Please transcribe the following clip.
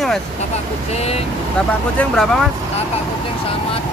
Mas? Tapak kucing. Tapak kucing berapa, Mas? Tapak kucing sama.